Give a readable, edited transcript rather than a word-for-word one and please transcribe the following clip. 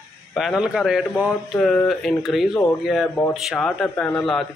Panel का rate बहुत increase हो गया है, बहुत शार्ट है पैनल आज।